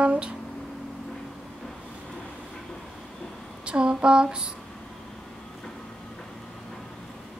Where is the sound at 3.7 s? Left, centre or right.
Centre.